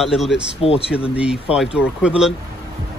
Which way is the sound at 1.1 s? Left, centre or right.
Centre.